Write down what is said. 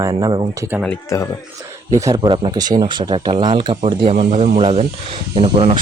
মায়ের নাম এবং ঠিকানা লিখতে হবে। লেখার পর আপনাকে সেই নকশাটা একটা লাল কাপড় দিয়ে এমনভাবে মুড়াবেন যেন পুরো নকশা।